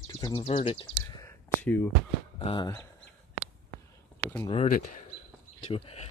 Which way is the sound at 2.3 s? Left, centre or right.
Left.